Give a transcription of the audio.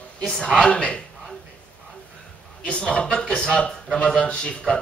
इस हाल में, इस मोहब्बत के साथ रमज़ान शरीफ का।